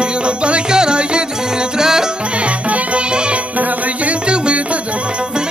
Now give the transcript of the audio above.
بركة رايد.